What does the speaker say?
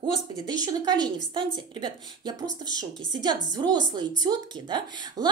Господи, да еще на колени встаньте. Ребят, я просто в шоке. Сидят взрослые тетки, да,